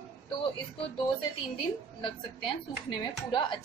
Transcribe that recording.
तो इसको 2 से 3 दिन लग सकते हैं सूखने में पूरा।